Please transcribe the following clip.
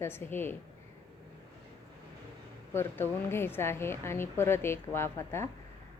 असं हे परतवून घ्यायचं आहे आणि परत एक वाफ आता.